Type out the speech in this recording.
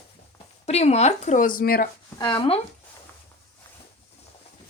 Примарк, розмір М.